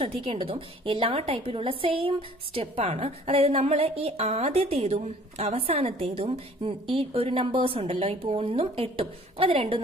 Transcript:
ശ്രദ്ധിക്കേണ്ടതും എല്ലാ ടൈപ്പിലുള്ള സെയിം സ്റ്റെപ്പാണ്. അതായത് നമ്മൾ ഈ ആദ്യത്തേതും അവസാനത്തേതും ഈ ഒരു നമ്പേഴ്സ് ഉണ്ടല്ലോ, ഇപ്പോൾ 1ഉം 8ഉം, അത് രണ്ടും.